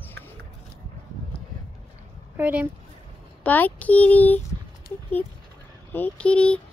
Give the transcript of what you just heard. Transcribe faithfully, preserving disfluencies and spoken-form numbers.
Heard him. Bye, kitty. Hey, kitty.